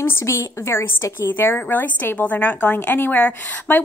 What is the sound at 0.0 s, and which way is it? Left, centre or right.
A woman's voice, left.